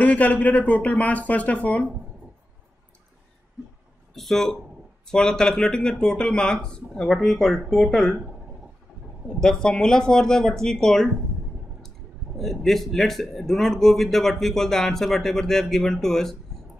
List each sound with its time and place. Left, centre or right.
0.0 s speech: centre
4.1 s a man's voice: centre
9.4 s speech: centre
12.4 s a man's voice: centre